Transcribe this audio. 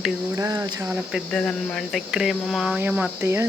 కూడా చాలా పెద్దదన్నమాట. ఇక్కడే మా మామయ్య మా అత్తయ్య.